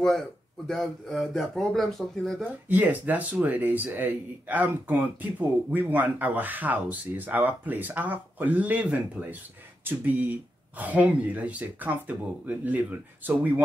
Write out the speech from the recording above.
Their problem, something like that? Yes, that's what it is. I'm going, people, we want our houses, our place, our living place to be homey, like you say, comfortable living. So we want.